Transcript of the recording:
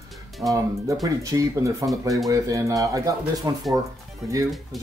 They're pretty cheap and they're fun to play with, and I got this one for you.